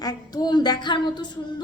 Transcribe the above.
একদম দেখার মতো সুন্দর।